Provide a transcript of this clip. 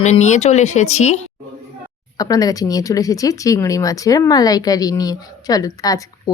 নিয়ে চলে এসেছি, আপনাদের কাছে নিয়ে চলে এসেছি চিংড়ি মাছের মালাইকারি নিয়ে। চলো আজ।